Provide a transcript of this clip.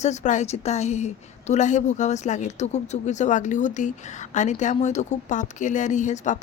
प्रायश्चित्त आहे हे. तुला हे भोगावंच लागेल. तू खूप चुकीचं वागली होती आणि त्यामुळे तू खूप पाप केले आणि हेच पाप.